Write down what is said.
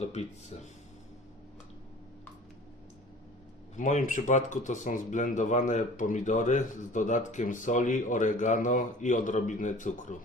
Do pizzy. W moim przypadku to są zblendowane pomidory z dodatkiem soli, oregano i odrobiny cukru.